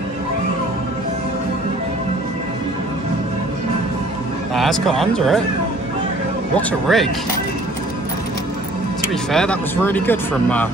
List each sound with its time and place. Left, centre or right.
4.6 s speech: centre
6.5 s speech: centre
9.3 s speech: centre